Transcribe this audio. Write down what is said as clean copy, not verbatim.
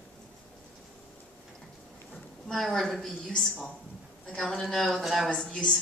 My word would be useful. Like, I want to know that I was useful.